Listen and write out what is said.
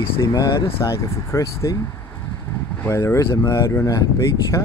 Murders, Agatha Christie, where there is a murder in a beach hut.